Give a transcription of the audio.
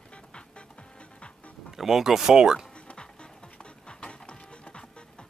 It won't go forward.